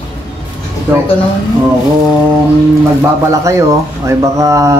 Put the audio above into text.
So, Ito naman. Oh, kung nagbabala kayo, ay baka.